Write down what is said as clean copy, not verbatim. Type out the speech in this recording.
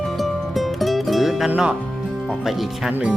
หรือด้านนอกออกไปอีกชั้นหนึ่ง